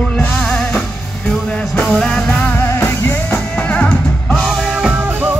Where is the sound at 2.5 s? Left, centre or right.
Left.